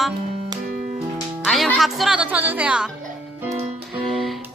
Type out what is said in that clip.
아니면 박수라도 쳐주세요.